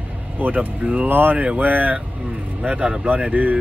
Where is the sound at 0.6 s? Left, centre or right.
Right.